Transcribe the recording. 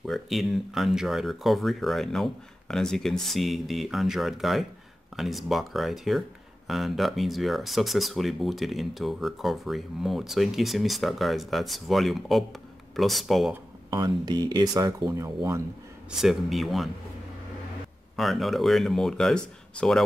We're in Android recovery right now, and as you can see, the Android guy and his back right here, and that means we are successfully booted into recovery mode. So in case you missed that, guys, that's volume up plus power on the Acer Iconia One 7B1. All right, now that we're in the mode, guys, so what I